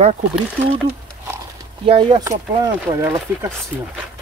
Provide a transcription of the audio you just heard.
Pra cobrir tudo. E aí a sua planta, olha, ela fica assim, ó.